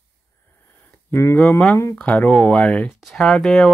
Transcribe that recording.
임금왕 가로왈 차대와.